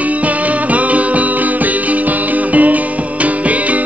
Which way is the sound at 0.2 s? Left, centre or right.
Right.